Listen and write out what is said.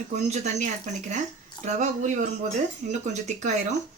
கொஞ்சம் தண்ணி ஆட் பண்ணிக்கிறேன். ரவா ஊறி வரும்போது இன்னும் கொஞ்சம் திக்காயிரும்.